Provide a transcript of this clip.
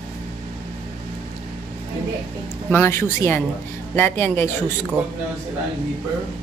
Mga shoes yan. Lahat yan guys, shoes ko. Pag na sira yung zipper.